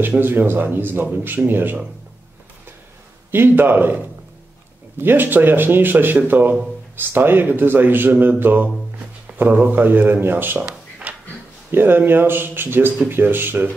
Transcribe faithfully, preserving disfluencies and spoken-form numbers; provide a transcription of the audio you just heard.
Jesteśmy związani z Nowym Przymierzem. I dalej. Jeszcze jaśniejsze się to staje, gdy zajrzymy do proroka Jeremiasza. Jeremiasz, trzydziesty pierwszy.